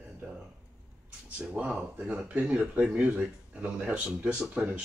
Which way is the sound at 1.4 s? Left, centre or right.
Centre.